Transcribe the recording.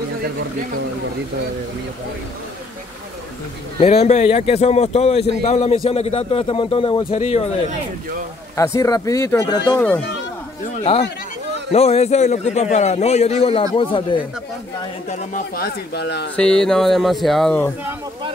El gordito de Domingo. Miren, ve, ya que somos todos y sentamos la misión de quitar todo este montón de bolserillos de... Así rapidito entre todos. ¿Ah? No, ese lo ocupan para... No, yo digo las bolsas de... La gente es lo más fácil, va la... Sí, no, demasiado.